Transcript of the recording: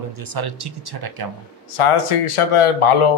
যে স্যারের চিকিৎসাটা কেমন? স্যারের চিকিৎসাটা ভালো।